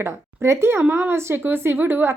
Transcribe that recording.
ప్రతి అమావాస్యకు శివుడు.